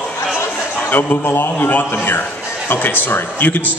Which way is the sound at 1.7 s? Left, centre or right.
Left.